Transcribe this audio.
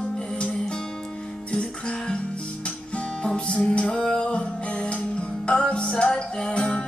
Yeah. Through the clouds, bumps in the road, and upside down.